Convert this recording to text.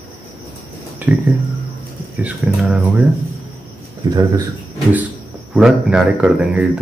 ठीक है, इस किनारे हो गया, इधर के इस पूरा किनारे कर देंगे।